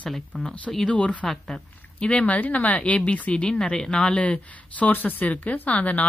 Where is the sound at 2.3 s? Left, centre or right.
Left; by 3.9 s centre.